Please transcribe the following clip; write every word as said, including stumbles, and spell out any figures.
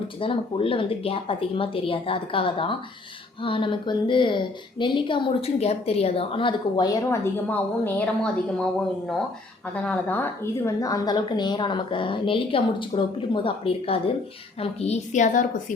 முடிச்சு தான் நமக்கு உள்ளே வந்து கேப் அதிகமாக தெரியாது. அதுக்காக தான் நமக்கு வந்து நெல்லிக்காய் முடிச்சும் கேப் தெரியாது. ஆனால் அதுக்கு உயரம் அதிகமாகவும் நேரமும் அதிகமாகவும் இன்னும். அதனால தான் இது வந்து அந்தளவுக்கு நேரம் நமக்கு நெல்லிக்காய் முடிச்சு கூட ஒப்பிடும்போது அப்படி இருக்காது. நமக்கு ஈஸியாக தான் இருக்கும்.